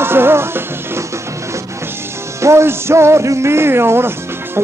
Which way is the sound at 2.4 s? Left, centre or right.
Right.